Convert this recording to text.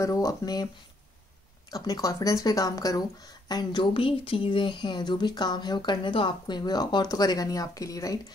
करो, अपने कॉन्फिडेंस पे काम करो, एंड जो भी चीज़ें हैं, जो भी काम है वो करने तो आपको ही, कोई और तो करेगा नहीं आपके लिए, राइट।